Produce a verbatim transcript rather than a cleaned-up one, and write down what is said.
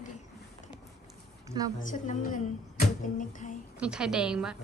เรา ชุดน้ำเงินหรือเป็นเนคไท มีไทยแดงปะ